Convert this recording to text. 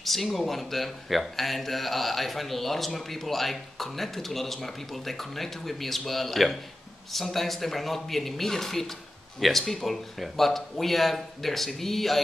single one of them. Yeah. And I find a lot of smart people. I connected to a lot of smart people. They connected with me as well. And sometimes there might not be an immediate fit with these people, but we have their CV.